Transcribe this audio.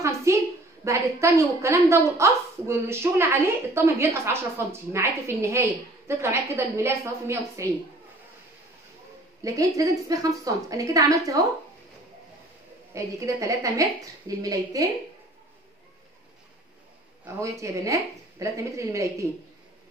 150 بعد التاني والكلام ده والقص والشغل عليه الطقم بينقص 10 سم معاكي في النهاية، تطلع معاكي كده الملايه صافي 190، لكن انت لازم تسيبيها 5 سم. أنا كده عملت اهو، ادي كده 3 متر للملايتين اهو يا بنات، 3 متر للملايتين.